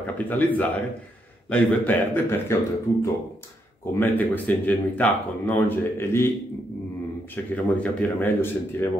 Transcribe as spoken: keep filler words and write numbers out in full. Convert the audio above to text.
Capitalizzare. La Juve perde perché oltretutto commette questa ingenuità con Nonge e lì mh, cercheremo di capire meglio, sentiremo.